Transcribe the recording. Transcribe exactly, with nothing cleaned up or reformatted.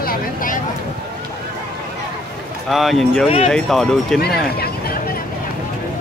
À, nhìn vô gì thấy tò đuôi chính ha.